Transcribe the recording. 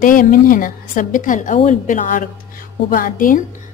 من هنا هثبتها الأول بالعرض وبعدين.